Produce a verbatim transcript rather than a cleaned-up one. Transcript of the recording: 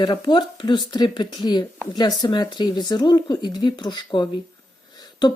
Рапорт плюс три петлі для симетрії візерунку і дві пружкові.